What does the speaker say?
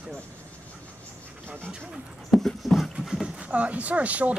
Do it. Dog in training. He sort of shoulder.